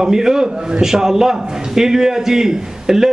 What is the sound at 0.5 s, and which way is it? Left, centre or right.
Speech, right.